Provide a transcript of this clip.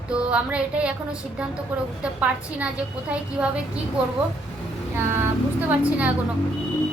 তো আমরা এটাই এখনও সিদ্ধান্ত করে উঠতে পারছি না যে কোথায় কিভাবে কি করব, বুঝতে পারছি না এখনও।